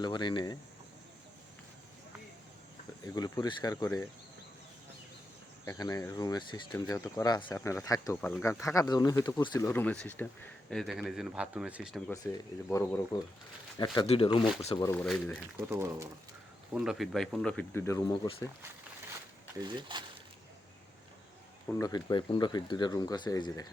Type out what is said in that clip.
পরে এনে এগুলো পরিষ্কার করে এখানে রুমের সিস্টেম যেহেতু করা আছে, আপনারা থাকতেও পারবেন, কারণ থাকার জন্যই হয়তো করছিল রুমের সিস্টেম। এই দেখেন, এই যে বাথরুমের সিস্টেম করছে, এই যে বড় বড় একটা দুইটা রুমও করছে বড় বড়। এই যে দেখেন কত বড় বড়, 15 feet by 15 fit দুইটা রুমও করছে। এই যে 15 feet by 15 fit দুইটা রুম করছে, এই যে দেখেন।